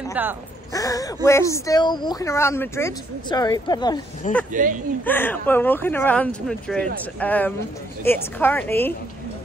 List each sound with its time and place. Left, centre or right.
0.1 s speech: centre
0.7 s speech: centre
4.5 s speech: right
5.0 s speech: centre